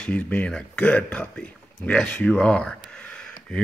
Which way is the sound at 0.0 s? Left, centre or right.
Left.